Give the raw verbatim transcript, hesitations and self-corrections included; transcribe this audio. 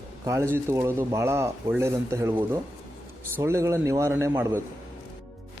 ಕಾಳಜಿ ತಗೊಳ್ಳೋದು ಭಾಳ ಒಳ್ಳೆಯದಂತ ಹೇಳ್ಬೋದು. ಸೊಳ್ಳೆಗಳ ನಿವಾರಣೆ ಮಾಡಬೇಕು.